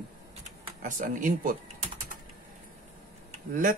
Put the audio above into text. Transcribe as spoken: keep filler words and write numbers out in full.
as an input. Let